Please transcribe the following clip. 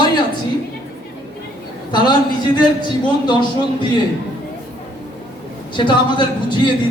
আছি, তারা নিজেদের জীবন দর্শন দিয়ে সেটা আমাদের বুঝিয়ে।